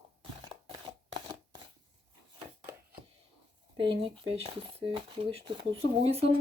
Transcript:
Değnek beşlisi, kılıç dokuzlusu. Bu insanın